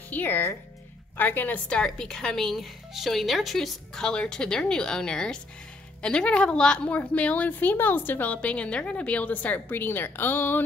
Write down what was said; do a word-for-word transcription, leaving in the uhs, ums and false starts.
Here are gonna start becoming, showing their true color to their new owners, and they're gonna have a lot more male and females developing, and they're gonna be able to start breeding their own.